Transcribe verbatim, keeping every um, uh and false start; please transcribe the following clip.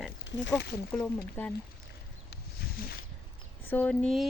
นี่ก็ฝนกลมเหมือนกัน โซนนี้